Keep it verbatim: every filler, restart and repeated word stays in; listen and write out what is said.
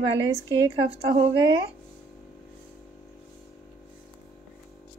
वाले इसके एक हफ्ता हो गए हैं।